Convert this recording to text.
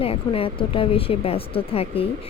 এখন এতটা বেশি ব্যস্ত থাকি।